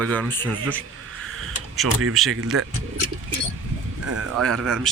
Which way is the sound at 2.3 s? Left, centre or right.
Right.